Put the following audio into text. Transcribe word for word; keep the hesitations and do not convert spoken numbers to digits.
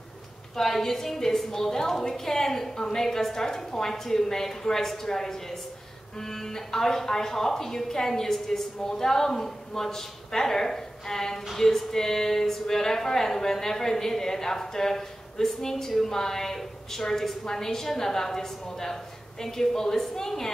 By using this model, we can uh, make a starting point to make great strategies. Um, I, I hope you can use this model much better and use this wherever and whenever needed after listening to my short explanation about this model. Thank you for listening.